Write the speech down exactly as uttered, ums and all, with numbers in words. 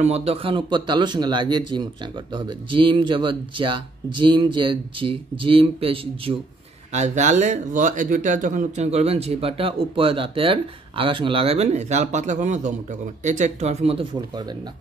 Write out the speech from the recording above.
মধ্যখান উপর তালুর সঙ্গে লাগিয়ে জিম উচ্চারণ করতে হবে। জিম জবর যা, জিম জে জি, জিম পেশ জু। আর জালে র এই দুইটা যখন উচ্চারণ করবেন জিহ্বাটা উপরে দাঁতের আগার সঙ্গে লাগাবেন, জাল পাতলা করবেন, র মোটা করবেন। এই চারটে হরফের মধ্যে ভুল করবেন না।